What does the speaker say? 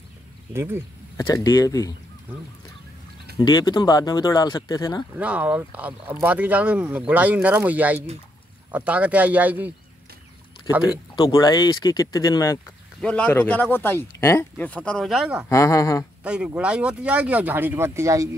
DP. अच्छा, DAP. DAP तुम बाद में भी तो डाल सकते थे ना? ना, अब बाद की जाएगी गुड़ाई नरम हो जाएगी और ताकत आई जाएगी। कितने तो गुड़ाई इसकी कितने दिन में जो लाल करोगे? चला होता ही हैं? जो सतर हो जाएगा। हाँ हाँ हाँ। तो गुड़ाई होती जाएगी और झाड़ी बढ़ती जाएगी।